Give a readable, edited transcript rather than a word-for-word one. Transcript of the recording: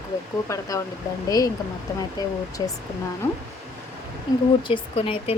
ఎక్కువ పడతా ఉండిద్దండి. ఇంకా మొత్తం అయితే ఊడ్చేసుకున్నాను. ఇంకా ఊడ్చేసుకొని అయితే.